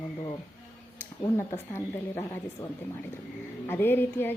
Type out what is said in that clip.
ಒಂದು ಉನ್ನತ ಸ್ಥಾನದಲ್ಲಿ ರಾರಾಜಿಸುವಂತೆ ಮಾಡಿದರು. ಅದೇ ರೀತಿಯಾಗಿ.